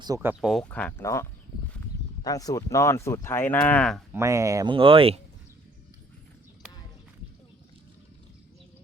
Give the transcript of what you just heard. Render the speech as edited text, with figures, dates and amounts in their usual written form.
สกปรกคักเนาะ ทั้งสูทนอนสูทไถนา แม่มึงเอ้ย